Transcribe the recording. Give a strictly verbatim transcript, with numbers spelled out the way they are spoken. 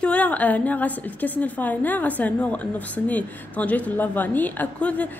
ثورا أنا غاس الكاس الفارينه غاس نو نفصني طنجيت la vanille اكود.